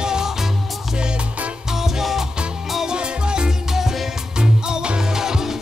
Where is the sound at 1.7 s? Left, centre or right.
Centre.